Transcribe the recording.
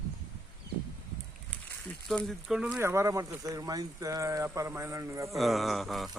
ಇಷ್ಟೊಂದು ಇದ್ಕೊಂಡು ವ್ಯವಹಾರ ಮಾಡ್ತಾರೆ ಸರ್, ಮಾವಿನ ವ್ಯಾಪಾರ, ಮಾವಿನ ಹಣ್ಣು ವ್ಯಾಪಾರ. ಹಾಂ ಹಾಂ.